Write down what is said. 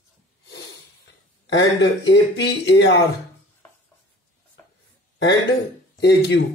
And AP AR and AQ.